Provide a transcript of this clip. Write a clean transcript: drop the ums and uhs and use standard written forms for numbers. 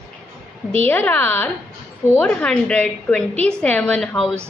There are 427 houses.